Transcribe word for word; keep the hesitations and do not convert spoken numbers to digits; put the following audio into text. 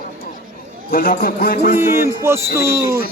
গোলরক্ষক কুইন প্রস্তুত।